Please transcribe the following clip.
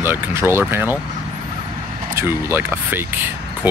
The controller panel to like a fake quote.